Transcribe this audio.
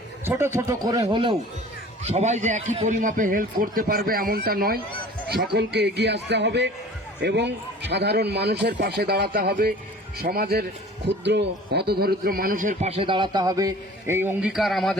ছোট ছোট করে হলেও সবাই যে একই পরিমাপে হেল্প করতে পারবে এমনটা নয়, সকলকে এগিয়ে আসতে হবে এবং সাধারণ মানুষের পাশে দাঁড়াতে হবে, সমাজের ক্ষুদ্র হতদরিদ্র মানুষের পাশে দাঁড়াতে হবে। এই অঙ্গীকার আমাদের।